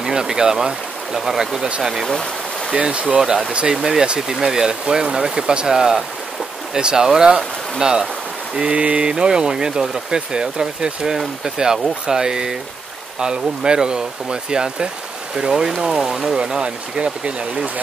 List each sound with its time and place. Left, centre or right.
0.0 s speech: centre
2.0 s stream: centre
2.7 s speech: right
3.2 s speech: centre
8.5 s speech: right
9.1 s speech: centre
13.7 s speech: centre
16.4 s speech: right